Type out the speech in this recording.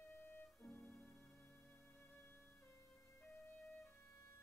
(no speech)